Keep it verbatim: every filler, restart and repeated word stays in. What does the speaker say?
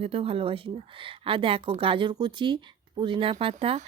খেতেও ভালোবাসি না। আর দেখো গাজর কুচি, পুদিনা পাতা।